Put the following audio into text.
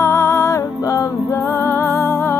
Above the